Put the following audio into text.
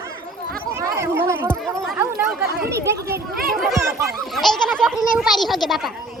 એ કે મારી છોકરીને ઉપાડી હગે બાપા.